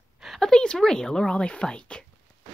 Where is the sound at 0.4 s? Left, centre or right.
Centre.